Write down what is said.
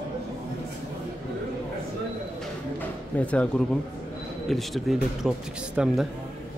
MTA grubun geliştirdiği elektrooptik sistemde.